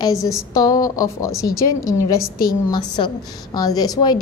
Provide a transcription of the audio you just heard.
As a store of oxygen in resting muscle. That's why.